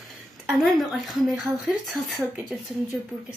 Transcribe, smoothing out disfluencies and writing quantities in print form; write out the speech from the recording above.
ანუ არ მიყვარს ხოლმე ხალხი რომ ცალ-ცალკე ჭამს, რომ ჯერ ბურგერს.